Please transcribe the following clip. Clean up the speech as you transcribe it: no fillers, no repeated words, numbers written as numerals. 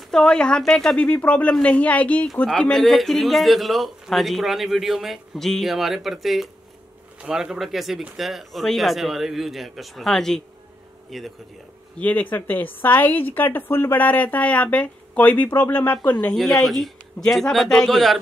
तो यहाँ पे कभी भी प्रॉब्लम नहीं आएगी, खुद की मैन्युफैक्चरिंग है। देख लो। हाँ जी। पुरानी वीडियो में जी ये हमारे परते, हमारा कपड़ा कैसे बिकता है और कैसे हमारे व्यूज हैं कस्टमर। हाँ जी, ये देखो जी, आप ये देख सकते हैं, size cut full बड़ा रहता है यहाँ पे, कोई भी प्रॉब्लम आपको नहीं आएगी, जैसा बताएंगे। 2-2 हजार।